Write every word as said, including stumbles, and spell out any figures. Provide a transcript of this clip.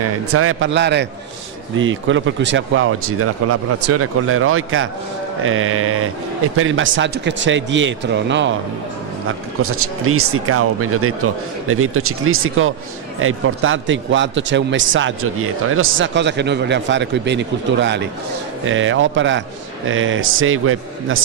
Inizierei a parlare di quello per cui siamo qua oggi, della collaborazione con l'Eroica eh, e per il messaggio che c'è dietro, no? La corsa ciclistica, o meglio detto l'evento ciclistico, è importante in quanto c'è un messaggio dietro. È la stessa cosa che noi vogliamo fare con i beni culturali. Eh, Opera eh, segue una